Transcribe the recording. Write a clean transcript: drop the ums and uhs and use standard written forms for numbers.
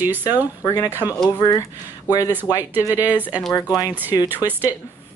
Do so, we're going to come over where this white divot is and we're going to twist it.